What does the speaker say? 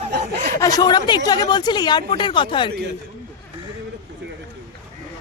আর সৌরভ তো একটু আগে বলছিলে এয়ারপোর্টের কথা আর কি।